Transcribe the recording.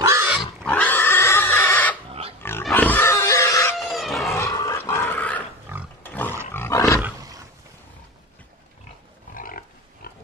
(no speech)